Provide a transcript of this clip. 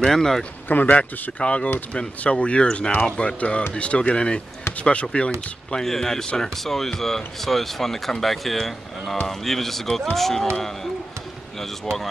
Ben, coming back to Chicago, it's been several years now, but do you still get any special feelings playing in United Center? It's always fun to come back here, and even just to go through shoot around and just walk around.